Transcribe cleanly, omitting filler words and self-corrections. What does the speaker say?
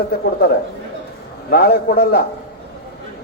ಕೊಡ್ತಾರೆ, ನಾಳೆ ಕೊಡಲ್ಲ.